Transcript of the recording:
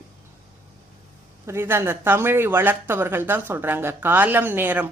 புரியுதா? அந்த தமிழை வளர்த்தவர்கள் தான் சொல்றாங்க. காலம் நேரம்.